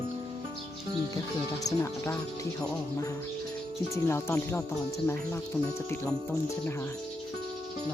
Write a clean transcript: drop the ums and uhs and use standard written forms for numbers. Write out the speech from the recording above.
นี่ก็คือลักษณะรากที่เขาออกนะคะ จริงๆแล้วตอนที่เราตอนใช่ไหมรากตรงนี้จะติดลำต้นใช่ไหมคะ